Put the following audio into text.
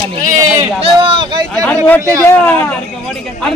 अरे मोठे द्या.